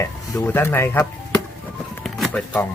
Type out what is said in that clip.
ดูด้านในครับ เปิดกล่อง